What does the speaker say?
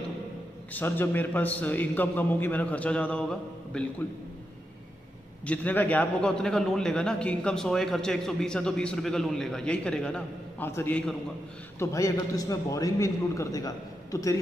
Sir जब मेरे पास income कम होगी मेरा खर्चा ज़्यादा होगा, बिल्कुल, जितने का गैप होगा उतने का लोन लेगा ना, कि इनकम 100 है खर्चा 120 है तो 20 रुपये का लोन लेगा, यही करेगा ना, आंसर यही करूंगा। तो भाई अगर तू इसमें बोरिंग भी इंक्लूड कर देगा तो तेरी।